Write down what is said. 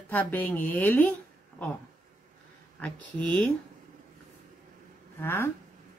Tá bem ele, ó, aqui, tá?